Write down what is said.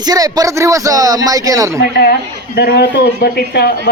रे परत reverse mic येणार नाही. मंडळात दरवळतो उदबत्तीचा.